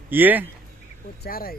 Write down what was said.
ये? वो चार है.